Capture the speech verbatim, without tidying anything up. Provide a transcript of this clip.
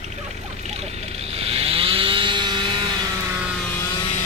(no speech)